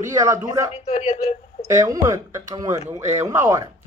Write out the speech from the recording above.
Ela dura Essa mentoria dura quanto tempo? É um ano, é uma hora.